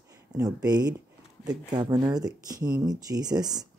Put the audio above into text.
and obeyed the governor, the king, Jesus.